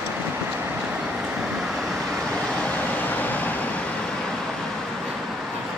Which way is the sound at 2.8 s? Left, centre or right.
Left.